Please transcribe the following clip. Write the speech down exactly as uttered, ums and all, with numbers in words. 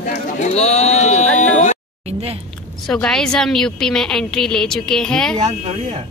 So guys हम UP में entry ले चुके हैं।